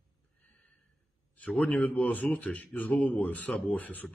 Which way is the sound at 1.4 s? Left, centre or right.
Left.